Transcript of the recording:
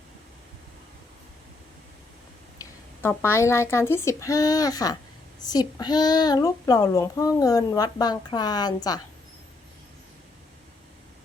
ต่อไปรายการที่ 15 ค่ะ 15 รูปหล่อหลวงพ่อเงินวัดบางคลานจ้ะ